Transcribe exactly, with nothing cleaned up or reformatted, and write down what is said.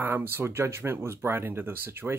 Um, so judgment was brought into those situations.